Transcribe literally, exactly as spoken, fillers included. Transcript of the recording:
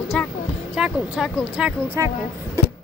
Tackle, tackle, tackle, tackle, tackle.